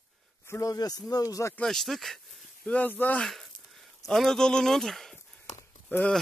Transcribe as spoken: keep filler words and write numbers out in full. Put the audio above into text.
Florya'sından uzaklaştık. Biraz daha Anadolu'nun e,